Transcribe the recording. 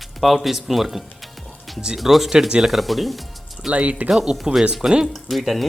పావు tea spoon వరకు roasted జీలకర్ర పొడి, లైట్గా ఉప్పు వేసుకొని వీటన్ని.